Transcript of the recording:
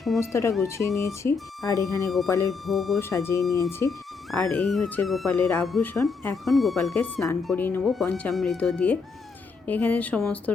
সমস্তটা গুছিয়ে নিয়েছি। আর এখানে গোপালের ভোগও সাজিয়ে নিয়েছি। আর এই হচ্ছে গোপালের আভূষণ। এখন গোপালকে স্নান করিয়ে নেবো পঞ্চামৃত দিয়ে। এখানে সমস্ত।